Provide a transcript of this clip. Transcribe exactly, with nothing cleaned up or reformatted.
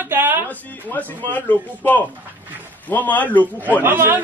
Wọ́n sì wọ́n sì máa ń lò púpọ̀, wọ́n máa ń lò púpọ̀ Wọ́n máa ń.